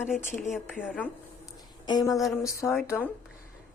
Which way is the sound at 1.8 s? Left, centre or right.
Centre.